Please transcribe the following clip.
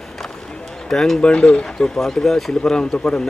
Tank బండ్తో పాటుగా శిల్పారామంతో పాటు.